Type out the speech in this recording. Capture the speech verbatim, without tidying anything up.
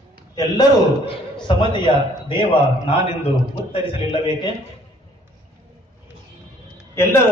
ಎಲ್ಲರೂ ಸಮತೆಯ ದೇವ ನಾನೆಂದು ಉತ್ತರಿಸಲಿಲ್ಲವೇಕೆ? ಎಲ್ಲರೂ.